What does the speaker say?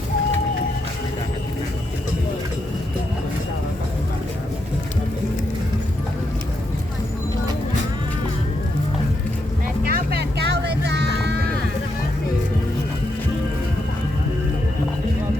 8989เลยจ้า